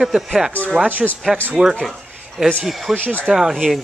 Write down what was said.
At the pecs. Watch his pecs working. As he pushes down, he